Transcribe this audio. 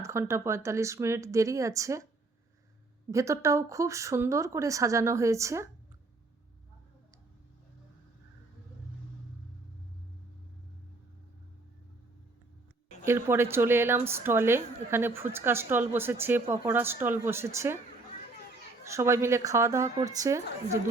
ঘন্টা 45 মিনিট দেরি আছে। ভেতরটাও খুব সুন্দর করে সাজানো হয়েছে। এরপরে চলে এলাম স্টলে। এখানে ফুচকা স্টল বসেছে, পকোড়া স্টল বসেছে, সবাই মিলে খাওয়া দাওয়া করছে। যে।